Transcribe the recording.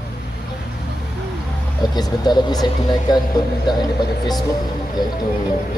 Okey, sebentar lagi saya tunaikan permintaan daripada Facebook, iaitu.